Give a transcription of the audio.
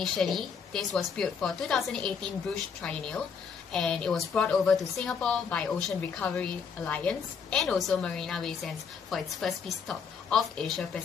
Initially, this was built for 2018 Bruges Triennial, and it was brought over to Singapore by Ocean Recovery Alliance and also Marina Bay Sands for its first pit stop of Asia.